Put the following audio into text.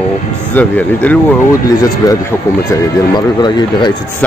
بزاف يعني ديال الوعود اللي جات بها هذه الحكومة تاعي ديال ماريو دراغي لغاية.